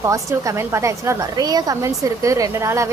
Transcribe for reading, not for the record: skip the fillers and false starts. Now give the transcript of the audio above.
Positive comment பார்த்தா ஆக்சுவலாக நிறைய கமெண்ட்ஸ் இருக்குது. 2 நாளாகவே.